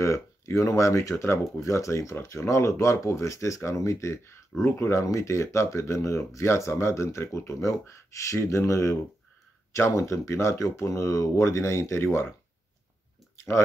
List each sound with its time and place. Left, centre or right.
0.0 s speech: left